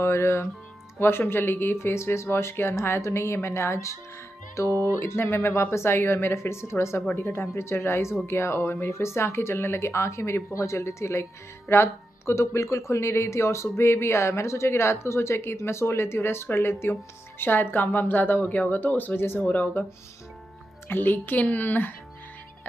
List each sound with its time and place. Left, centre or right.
0.0 s speech: left
4.8 s speech: left
20.9 s speech: left